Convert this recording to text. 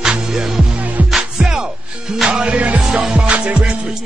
Yeah. So, all ladies come party with me.